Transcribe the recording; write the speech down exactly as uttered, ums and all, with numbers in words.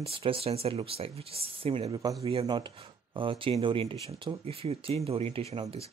Stress tensor looks like, which is similar because we have not uh, changed the orientation. So if you change the orientation of this